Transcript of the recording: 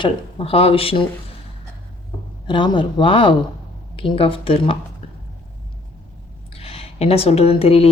Mahavishnu, Ramar, wow, king of Dharma. என்ன சொல்கிறதுன்னு தெரியல.